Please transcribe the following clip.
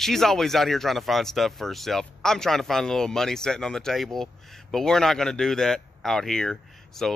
She's always out here trying to find stuff for herself. I'm trying to find a little money sitting on the table, but we're not going to do that out here. So.